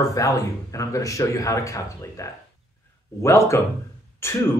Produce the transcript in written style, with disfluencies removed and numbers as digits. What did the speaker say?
R value, and I'm going to show you how to calculate that. Welcome to